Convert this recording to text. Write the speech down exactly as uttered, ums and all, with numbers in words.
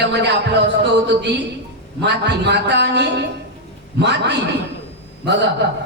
मध्ये आपलं असतो होतो ती माती, माता आणि माती. बघा.